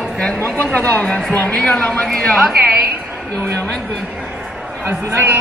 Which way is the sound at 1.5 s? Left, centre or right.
Left.